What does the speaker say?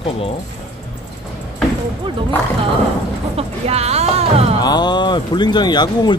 커버. 볼 너무 예쁘다. 야. 아, 볼링장에 야구공을.